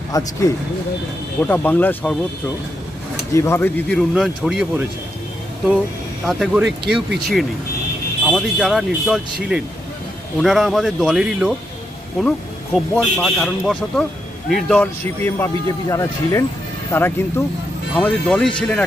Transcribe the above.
আজকে গোটা বাংলায় সর্বত্র যেভাবে দিদির উন্নয়ন ছড়িয়ে পড়েছে, তো তাতে করে কেউ পিছিয়ে নেই। আমাদের যারা নির্দল ছিলেন ওনারা আমাদের দলেরই লোক, কোনো ক্ষোভবর বা কারণবশত নির্দল সিপিএম বা বিজেপি যারা ছিলেন তারা কিন্তু আমাদের দলেই ছিলেন।